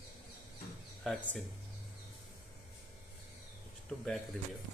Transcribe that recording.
Auxin. ಇಷ್ಟು back review.